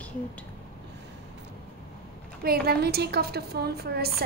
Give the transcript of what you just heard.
Cute. Wait, let me take off the phone for a second.